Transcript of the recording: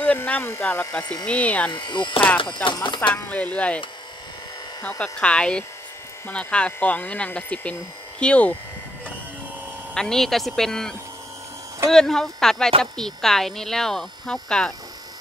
นนำจ้ะ แล้วก็สิมีอันลูกค้าเขาเจ้ามาสั่งเรื่อยๆ เฮาก็ขาย มันนะคะ กองอยู่นั่นก็สิเป็นคิว อันนี้ก็สิเป็นฟืนเฮาตัดไว้แต่ปีกายนี่แล้ว เฮาก็